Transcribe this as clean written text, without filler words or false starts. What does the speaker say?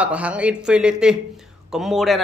Của hãng Infinity. Có model.